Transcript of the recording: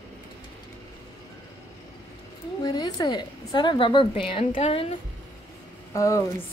What is it? Is that a rubber band gun? Oh,